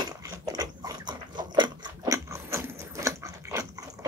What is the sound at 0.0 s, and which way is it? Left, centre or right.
Dog, centre.